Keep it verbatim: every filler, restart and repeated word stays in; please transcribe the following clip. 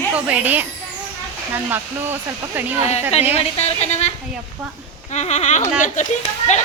ಅನ್ಕೋಬೇಡಿ, ನನ್ನ ಮಕ್ಕಳು ಸ್ವಲ್ಪ ಕಣಿ ಹೊಡಿತಾರೆ. ಕಣಿ ಹೊಡಿತಾವ್ರ ಕಣವ. ಅಯ್ಯಪ್ಪ.